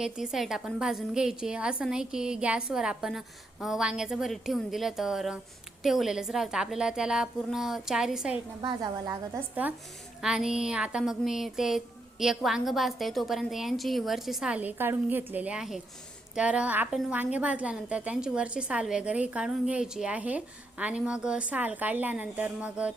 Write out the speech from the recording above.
ती साईड आपण भाजून घ्यायची. असं नाही की गॅसवर आपण वांग्याचं भरीत ठेवून दिलं तर ठेवलेलंच राहतं, आपल्याला त्याला पूर्ण चारी साईडनं भाजावं लागत असतं. आणि आता मग मी ते एक वांगं भाजते तोपर्यंत यांची ही वरची साली काढून घेतलेली आहे. तर आपण वांगे भाजल्यानंतर त्यांची वरची साल वगैरेही काढून घ्यायची आहे. आणि मग साल काढल्यानंतर मग.